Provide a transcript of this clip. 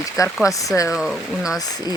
Каркас у нас.